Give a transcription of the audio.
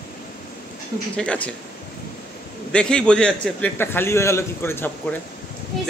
ঠিক আছে, দেখেই বোঝা যাচ্ছে প্লেটটা খালি হয়ে গেল কি করে ঝপ করে।